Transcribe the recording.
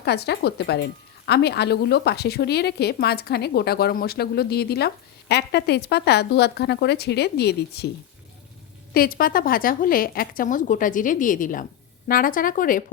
কাজটা করতে পারেন। আমি আলুগুলো পাশে সরিয়ে রেখে মাঝখানে গোটা গরম মশলাগুলো দিয়ে দিলাম। একটা তেজপাতা দু আধখানা করে ছিঁড়ে দিয়ে দিচ্ছি। তেজপাতা ভাজা হলে 1 চামচ গোটা জিরে দিয়ে দিলাম। নাড়াচাড়া করে।